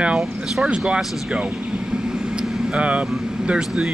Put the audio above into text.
Now, as far as glasses go, there's the